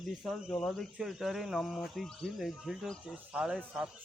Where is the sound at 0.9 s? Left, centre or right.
Centre.